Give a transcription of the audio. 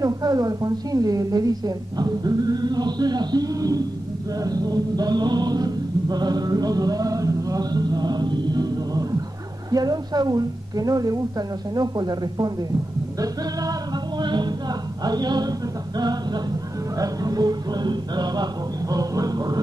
Enojado, Alfonsín le dice: No sea así, que es un dolor verlo llorar a su marido. Y a don Saúl, que no le gustan los enojos, le responde: Declara la huelga, ahí en estas casas, es mucho el trabajo y poco el.